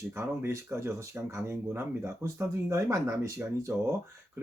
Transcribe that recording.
간혹 4시까지 6시간 강행군 합니다. 콘스탄틴과의 만남의 시간이죠.